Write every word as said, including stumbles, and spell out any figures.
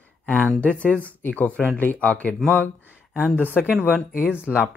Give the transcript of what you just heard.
And this is eco-friendly arcade mug, and the second one is laptop.